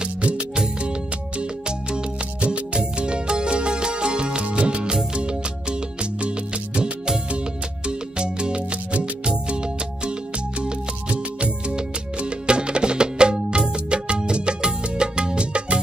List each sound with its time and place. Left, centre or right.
0.2 s music: right
1.4 s music: right